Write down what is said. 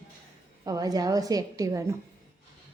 અવાજ આવે છે એક્ટિવાનો.